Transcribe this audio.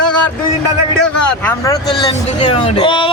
কর, দুই দিন দাদা ভিডিও কর। আমরা তুললাম ভিডিও।